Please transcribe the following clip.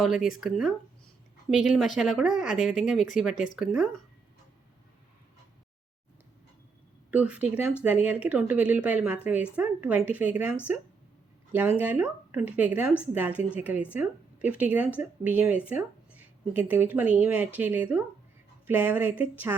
బౌల్లో తీసుకుందాం. మిగిలిన మసాలా కూడా అదేవిధంగా మిక్సీ పట్టేసుకుందాం. 250 గ్రామ్స్ ధనియాలకి 2 వెల్లుల్లిపాయలు మాత్రం వేస్తాం. 25 గ్రామ్స్ లవంగాలు, 25 గ్రామ్స్ దాల్చిన చెక్క వేసాం. 50 గ్రామ్స్ బియ్యం వేసాం. ఇంకెంతకు మించి మనం ఏం యాడ్ చేయలేదు. ఫ్లేవర్ అయితే చాలా.